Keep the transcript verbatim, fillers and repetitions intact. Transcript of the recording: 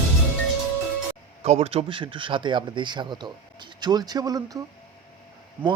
খবর চব্বিশ ইন্টুর সাথে আপনাদের স্বাগত। কি চলছে বলুন তো?